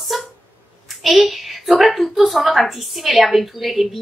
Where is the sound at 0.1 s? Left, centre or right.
Centre.